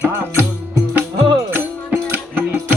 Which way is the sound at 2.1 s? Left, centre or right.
Right.